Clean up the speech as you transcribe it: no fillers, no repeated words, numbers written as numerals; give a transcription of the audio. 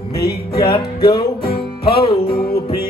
Me got to go, po.